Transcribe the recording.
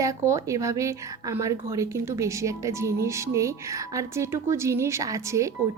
দেখো এভাবে আমার ঘরে কিন্তু বেশি একটা জিনিস নেই, আর যেটুকু জিনিস আছে।